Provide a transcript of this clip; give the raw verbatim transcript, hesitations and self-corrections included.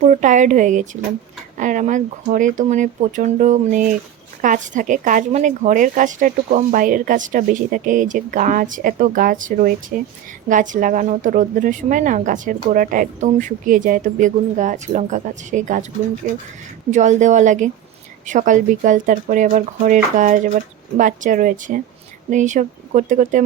পুরো টায়ার্ড হয়ে গেছিলাম। আর আমার ঘরে তো মানে প্রচণ্ড মানে কাজ থাকে, কাজ মানে ঘরের কাজটা একটু কম, বাইরের কাজটা বেশি থাকে। এই যে গাছ, এত গাছ রয়েছে, গাছ লাগানো, তো রোদ্দুরের সময় না গাছের গোড়াটা একদম শুকিয়ে যায়। তো বেগুন গাছ, লঙ্কা গাছ, সেই গাছগুলোকে জল দেওয়া লাগে সকাল বিকাল। তারপরে আবার ঘরের কাজ, আবার বাচ্চা রয়েছে, মানে এইসব করতে করতে।